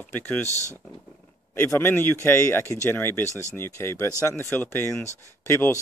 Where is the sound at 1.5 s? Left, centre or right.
Left.